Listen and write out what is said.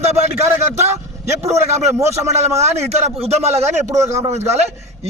Party కార్యకర్త ఎప్పుడు కూడా కాంప్రమైజ్, మోసం మండలం కానీ ఇతర ఉద్యమాలు కానీ ఎప్పుడు కూడా కాంప్రమైజ్ కాలే.